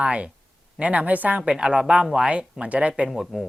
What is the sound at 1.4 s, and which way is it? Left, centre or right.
Speech, centre.